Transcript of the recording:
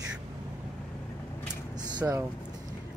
So.